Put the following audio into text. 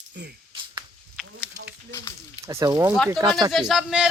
আচ্ছা, অঙ্কে কাঁচা কি? বর্তমানে যেসব মেয়েরা।